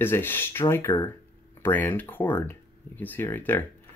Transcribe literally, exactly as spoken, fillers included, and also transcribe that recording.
Is a Striker brand cord. You can see it right there.